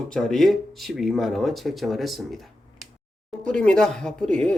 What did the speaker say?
짜리 12만원 책정을 했습니다. 뿌리입니다. 뿌리.